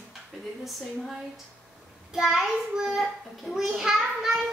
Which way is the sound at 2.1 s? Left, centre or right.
Centre.